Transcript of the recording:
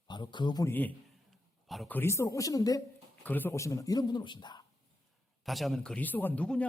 바로 그분이 바로 그리스도로 오시는데, 그리스도로 오시면 이런 분으로 오신다. 다시 하면 그리스도가 누구냐?